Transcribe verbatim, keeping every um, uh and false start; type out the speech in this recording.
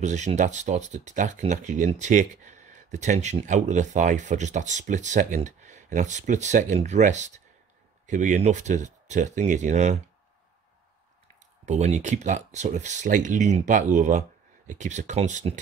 Position, that starts to, that can actually then take the tension out of the thigh for just that split second, and that split second rest can be enough to, to thing it, you know. But when you keep that sort of slight lean back over, it keeps a constant